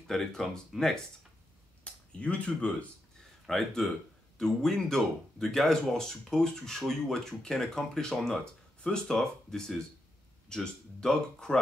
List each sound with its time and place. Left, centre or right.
0.0 s speech: centre
1.9 s speech: left
3.2 s a sound: centre
4.4 s speech: centre
9.0 s speech: centre
10.5 s speech: centre